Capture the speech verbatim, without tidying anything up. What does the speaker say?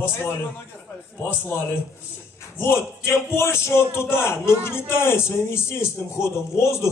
Послали. Послали. Вот, тем больше он туда нагнетает своим естественным ходом воздух.